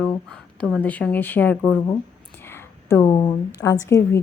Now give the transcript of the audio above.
তোমাদের সঙ্গে শেয়ার করব। তো আজকের।